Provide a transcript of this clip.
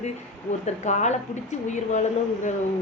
ஒருத்தர் காலை பிடிச்சி உயிர் வாழணுங்கிற.